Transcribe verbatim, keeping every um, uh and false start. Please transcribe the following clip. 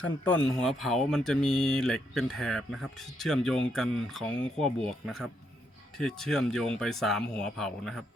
ขั้นต้นหัวเผามันจะมีเหล็กเป็นแถบนะครับ ที่เชื่อมโยงกันของขั้วบวกนะครับ ที่เชื่อมโยงไปสามหัวเผานะครับ